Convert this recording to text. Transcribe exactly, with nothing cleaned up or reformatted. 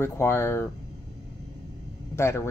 Require battery.